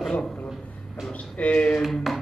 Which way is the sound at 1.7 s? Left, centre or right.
Centre.